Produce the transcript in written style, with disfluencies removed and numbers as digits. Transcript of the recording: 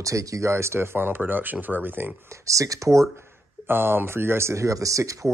Take you guys to final production for everything. 6-port, for you guys who have the 6-port.